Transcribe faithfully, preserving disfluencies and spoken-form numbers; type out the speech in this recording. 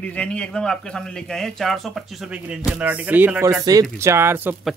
Designing एकदम आपके सामने लेके आए हैं। चार सौ पच्चीस रुपए की रेंज के अंदर आर्टिकल, सिर्फ और सिर्फ चार सौ।